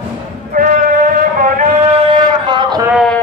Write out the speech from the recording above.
Emmanuel Macron.